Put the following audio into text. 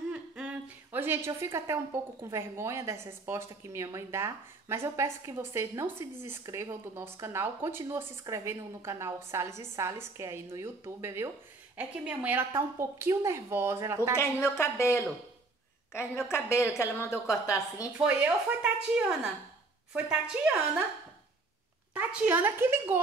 Ô, gente, eu fico até um pouco com vergonha dessa resposta que minha mãe dá, mas eu peço que vocês não se desinscrevam do nosso canal, continua se inscrevendo no canal Sales e Sales, que é aí no YouTube, viu? É que minha mãe, ela tá um pouquinho nervosa, ela tá... Por causa do meu cabelo. Por causa do meu cabelo, que ela mandou cortar assim. Foi eu ou foi Tatiana? Foi Tatiana. Tatiana que ligou.